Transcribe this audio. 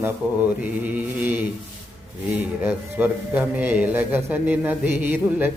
పోరీ వీరస్వర్గమేలగసనిన ధీరుల.